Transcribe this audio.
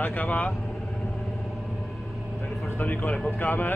Kava. Tak doufám, že tam nikoho nepotkáme.